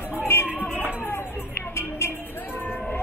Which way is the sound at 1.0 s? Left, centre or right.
Left.